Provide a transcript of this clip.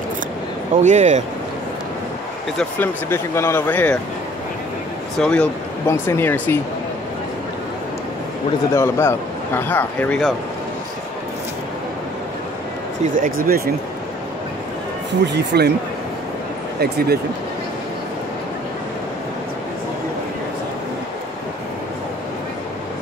Oh yeah, there's a film exhibition going on over here. So we'll bounce in here and see what is it all about. Aha, here we go. See the exhibition, Fujifilm exhibition.